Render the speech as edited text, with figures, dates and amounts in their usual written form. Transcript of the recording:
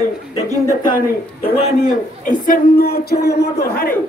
da jinde kaanay, da waaniyaŋ, i sanno cawyaŋo do haray,